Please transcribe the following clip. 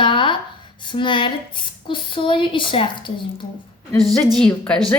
Смерть з косою і ще хтось був. Жидівка.